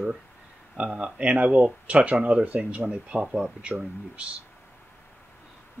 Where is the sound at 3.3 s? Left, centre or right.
Centre.